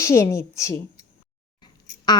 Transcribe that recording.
মিশিয়ে নিচ্ছি।